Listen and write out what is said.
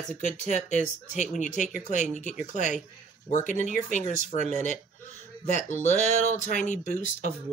That's a good tip, is when you take your clay and you get your clay, work it into your fingers for a minute. That little tiny boost of